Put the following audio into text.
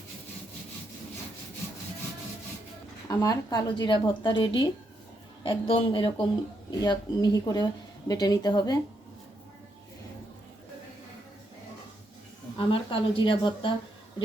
আমার কালো জিরা ভর্তা রেডি। একদম এরকম মিহি করে বেটে নিতে হবে। আমার কালো জিরা ভর্তা।